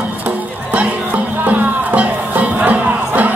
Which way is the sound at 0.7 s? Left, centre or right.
Right.